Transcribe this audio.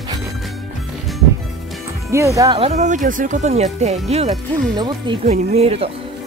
竜が股のぞきをすることによって竜が天に昇っていくように見えると。